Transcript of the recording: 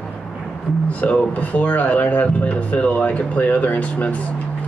So before I learned how to play the fiddle, I could play other instruments.